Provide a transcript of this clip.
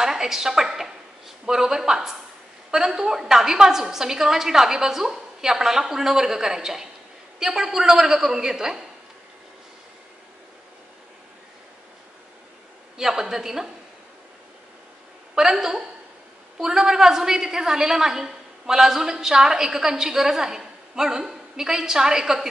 एक्सच्या पट्ट्या बरोबर 5. परंतु डावी बाजू, समीकरणाची डावी बाजू ही आपणाला पूर्ण वर्ग करायची आहे, ती आपण पूर्ण वर्ग करून घेतोय या पद्धतीनं. परंतु पूर्ण वर्ग अजूनही तिथे झालेला नाही, मला अजून 4 एककांची गरज आहे, म्हणून मी काही 4 एकक